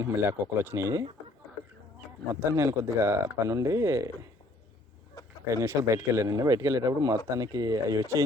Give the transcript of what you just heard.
మళ్ళీ ఆ కుక్కలు వచ్చినాయి. మొత్తానికి నేను కొద్దిగా పనుండి ఒక 5 నిమిషాలు బయటకు వెళ్ళానండి. బయటకు వెళ్ళేటప్పుడు మొత్తానికి అవి వచ్చి.